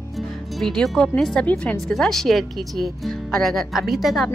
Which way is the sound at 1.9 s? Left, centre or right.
Centre.